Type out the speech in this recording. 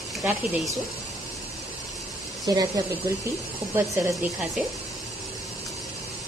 રાખી દઈશું, જેનાથી આપણી ગુલ્ફી ખૂબ જ સરસ દેખાશે.